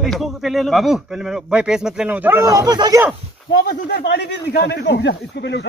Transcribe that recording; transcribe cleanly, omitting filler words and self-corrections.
इसको पहले लो। बाबू पहले मेरे भाई पेस मत लेना उधर। अरे वापस आ गया, वापस उधर पानी भी दिखा मेरे को। इसको पहले उठा।